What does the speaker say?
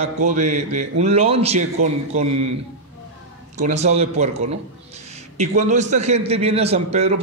Taco de un lonche con asado de puerco, ¿no? Y cuando esta gente viene a San Pedro,